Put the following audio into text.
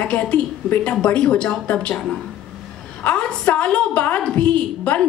कहती, बेटा बड़ी हो जाओ तब जाना। आज सालों बाद भी बंद।